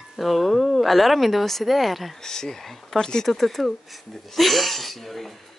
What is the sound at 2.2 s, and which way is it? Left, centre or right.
Speech, centre.